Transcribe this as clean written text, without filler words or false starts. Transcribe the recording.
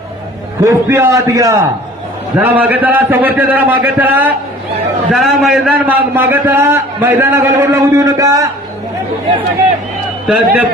कुस्ती आत घ्या. जरा मागे चला, समोरचे जरा मागे चला, जरा मैदान मागे चला, मैदाना गडबड लागू देऊ नका. तज्ञ.